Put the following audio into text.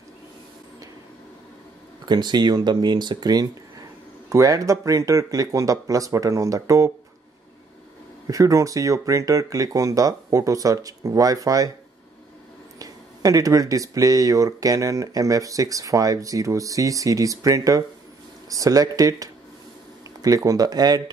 You can see on the main screen. To add the printer, click on the plus button on the top. If you don't see your printer, click on the auto search Wi-Fi and it will display your Canon MF650C series printer. Select it, click on the add.